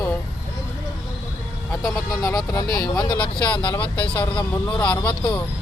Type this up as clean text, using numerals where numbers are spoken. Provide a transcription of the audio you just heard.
1940ರಲ್ಲಿ 1,45,360.